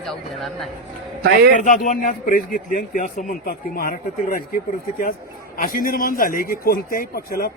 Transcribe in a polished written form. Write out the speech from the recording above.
जाऊ देणार नाही. भास्कर जाधवांनी आज प्रेस घेतली आणि ते असं म्हणतात की महाराष्ट्रातील राजकीय परिस्थिती आज अशी निर्माण झाली की कोणत्याही पक्षाला.